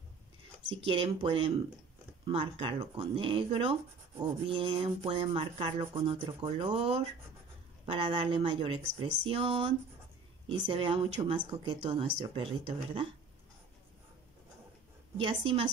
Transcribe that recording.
Si quieren pueden marcarlo con negro o bien pueden marcarlo con otro color para darle mayor expresión y se vea mucho más coqueto nuestro perrito, ¿verdad? Y así más.